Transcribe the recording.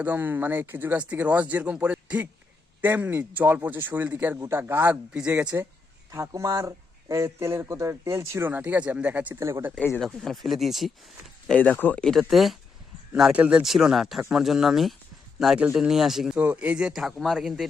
একদম মানে খেজুর গাছ থেকে রস যেরকম পড়ে ঠিক তেমনি জল পড়ছে শরীর থেকে, আর গোটা গা ভিজে গেছে। ঠাকুমার তেলের কোথায় তেল ছিল না, ঠিক আছে, আমি দেখাচ্ছি তেলের কোটা। এই যে দেখো এখানে ফেলে দিয়েছি, এই দেখো এটাতে নারকেল তেল ছিল না, ঠাকুমার জন্য আমি নারকেল তেল নিয়ে আসি। তো এই যে ঠাকুমার কিন্তু।